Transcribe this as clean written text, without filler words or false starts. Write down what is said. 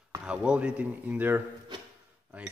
I have welded it in there. And